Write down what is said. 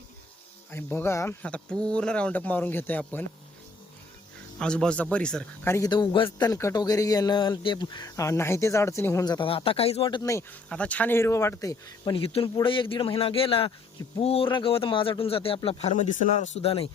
आणि बघा, आता पूर्ण राऊंडअप मारून घेतोय आपण आजूबाजूचा परिसर, कारण की इथं उगाच तणकट वगैरे येणं आणि ते नाही तेच अडचणी होऊन जातात. आता काहीच वाटत नाही, आता छान हिरवं वाटते, पण इथून पुढे 1-1.5 महिना गेला की पूर्ण गवत माजाटून जाते, आपला फार्म दिसणार सुद्धा नाही.